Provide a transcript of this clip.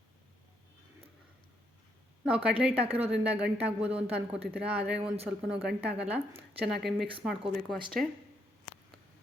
ನಾವು ಕಡಲೆ ಹಿಟ್ಟು ಹಾಕಿರೋದ್ರಿಂದ ಗಂಟಾಗ್ಬೋದು ಅಂತ ಅನ್ಕೋತಿದ್ದೀರಾ, ಆದರೆ ಒಂದು ಸ್ವಲ್ಪನೂ ಗಂಟಾಗಲ್ಲ. ಚೆನ್ನಾಗಿ ಮಿಕ್ಸ್ ಮಾಡ್ಕೋಬೇಕು ಅಷ್ಟೇ.